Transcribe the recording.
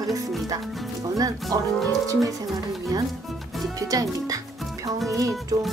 하겠습니다. 이거는 어른이 취미생활을 위한 디퓨저입니다. 병이 좀